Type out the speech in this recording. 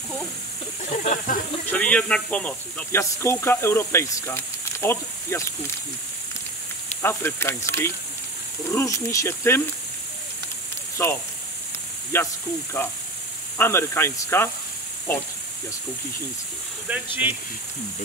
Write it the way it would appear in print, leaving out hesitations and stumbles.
Czyli jednak pomocy. Jaskółka europejska od jaskółki afrykańskiej różni się tym, co jaskółka amerykańska od jaskółki chińskiej. Studenci.